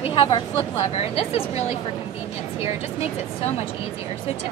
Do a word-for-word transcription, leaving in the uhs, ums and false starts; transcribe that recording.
We have our flip lever. This is really for convenience here. It just makes it so much easier. So